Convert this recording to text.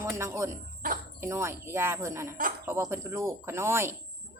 มนนางอ้น ไอ้น้อยยาเพิ่นอ่ะนะเพราะว่าเพิ่นเป็นลูกขน้อย